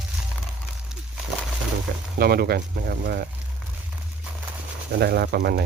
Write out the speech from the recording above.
เรามาดูกันนะครับว่า จะได้รากประมาณไหน